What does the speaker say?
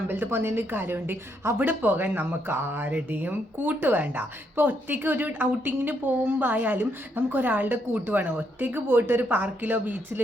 അമ്പലത്തിൽ പോകുന്നതിന് കാര്യമുണ്ട്. അവിടെ പോകാൻ നമുക്ക് ആരുടെയും കൂട്ട് വേണ്ട. ഇപ്പോൾ ഒറ്റയ്ക്ക് ഒരു ഔട്ടിങ്ങിന് പോകുമ്പോൾ ആയാലും നമുക്കൊരാളുടെ കൂട്ട് വേണം. ഒറ്റയ്ക്ക് പോയിട്ട് ഒരു പാർക്കിലോ ബീച്ചിലോ.